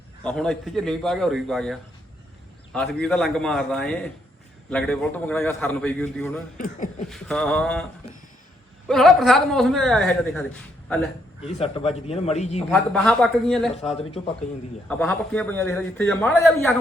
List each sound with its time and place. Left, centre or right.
0.3 s a man's voice: centre
8.9 s a man's voice: centre
11.4 s a man's voice: centre
12.5 s a man's voice: centre
13.8 s speech: centre
14.8 s a man's voice: centre